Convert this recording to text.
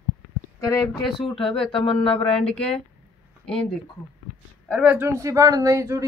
Crepe के suit है बे, तमन्ना brand के, ये देखो। अरे बे जुनसी बाहण नई जुड़ी।